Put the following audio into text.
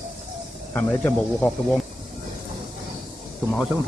係咪一隻冇殼嘅蝸？同埋我想。